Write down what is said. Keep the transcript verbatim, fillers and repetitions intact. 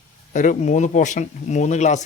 ഒരു മൂന്ന് പോർഷൻ മൂന്ന് ഗ്ലാസ്.